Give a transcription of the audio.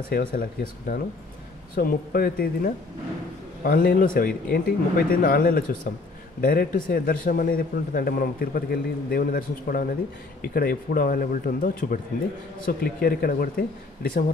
సేవ సెలెక్ట్ చేసుకున్నాను. సో 30వ తేదీన ఆన్లైన్లో సేవ. ఇది ఏంటి, 30 తేదీన ఆన్లైన్లో చూస్తాం. డైరెక్ట్ దర్శనం అనేది ఎప్పుడు ఉంటుంది అంటే మనం తిరుపతికి వెళ్ళి దేవుని దర్శించుకోవడం అనేది ఇక్కడ ఎప్పుడు అవైలబిలిటీ ఉందో చూపెడుతుంది. So click here ఇక్కడ కొడితే డిసెంబర్.